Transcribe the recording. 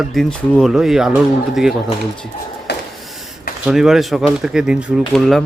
দিন শুরু হলো, এই আলোর উল্টো দিকে কথা বলছি। শনিবারের সকাল থেকে দিন শুরু করলাম।